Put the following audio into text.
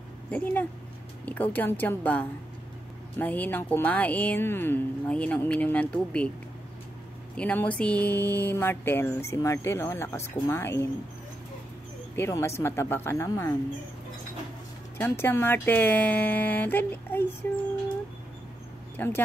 Dali na. Ikaw, Cham Cham ba? Mahinang kumain, mahinang uminom ng tubig. Tingnan mo si Martel. Si Martel, oh, lakas kumain. Pero mas mataba ka naman. Cham Cham Martel. Dali, ay, shoot. Cham Cham.